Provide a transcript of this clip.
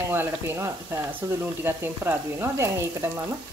ඔයාලට පේනවා සුදු ලුණු ටිකක් තෙම්පරාදු වෙනවා. දැන් ඒකට මම